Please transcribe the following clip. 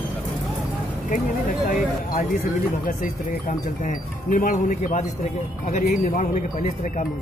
कहीं ये नहीं लगता है RDA से मिली भगत से इस तरह के काम चलते हैं, निर्माण होने के बाद इस तरह के, अगर यही निर्माण होने के पहले इस तरह काम हो।